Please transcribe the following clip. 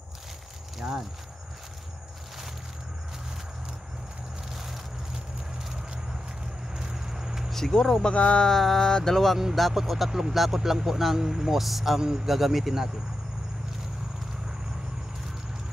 Yan. Siguro mga dalawang dakot o tatlong dakot lang po ng moss ang gagamitin natin.